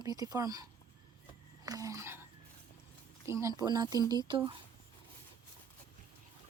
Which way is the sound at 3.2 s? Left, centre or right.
Centre.